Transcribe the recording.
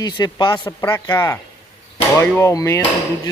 Você passa pra cá. Olha o aumento do